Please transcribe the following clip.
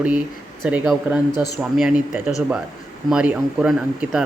चरेगावकरांचा स्वामी आणि त्याच्यासोबत कुमारी अंकुरण अंकिता.